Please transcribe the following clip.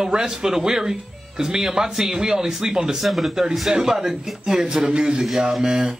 No rest for the weary, cause me and my team, we only sleep on December the 32nd. We about to get into the music, y'all, man.